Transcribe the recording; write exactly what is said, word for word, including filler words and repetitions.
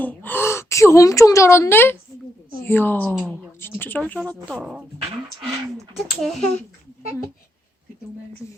키 엄청 자랐네? 이야, 진짜 잘 자랐다. 어떡해.